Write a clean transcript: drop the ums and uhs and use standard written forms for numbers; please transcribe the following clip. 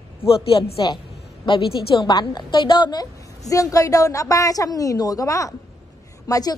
Vừa tiền rẻ. Bởi vì thị trường bán cây đơn đấy, riêng cây đơn đã 300.000 rồi các bác ạ. Mà chưa.